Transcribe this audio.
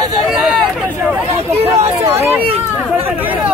Tranquilo.